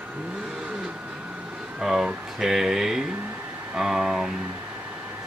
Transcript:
Okay.